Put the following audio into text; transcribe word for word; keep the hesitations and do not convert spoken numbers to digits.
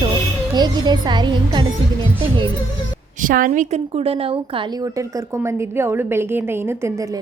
ಹೇಗಿದೆ ಸ್ಯಾರಿ, ಹೆಂಗೆ ಕಾಣಿಸ್ತಿದ್ದೀನಿ ಅಂತ ಹೇಳಿ. ಶಾನ್ವಿಕನ್ ಕೂಡ ನಾವು ಖಾಲಿ ಹೋಟೆಲ್ ಕರ್ಕೊಂಬಂದಿದ್ವಿ. ಅವಳು ಬೆಳಗ್ಗೆಯಿಂದ ಏನೂ ತಿಂದಿರಲಿಲ್ಲ.